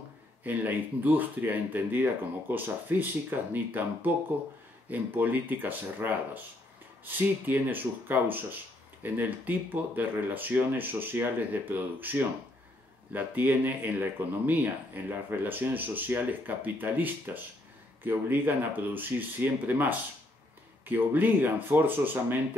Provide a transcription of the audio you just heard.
En la industria entendida como cosas físicas, ni tampoco en políticas cerradas. Sí tiene sus causas en el tipo de relaciones sociales de producción. La tiene en la economía, en las relaciones sociales capitalistas, que obligan a producir siempre más, que obligan forzosamente.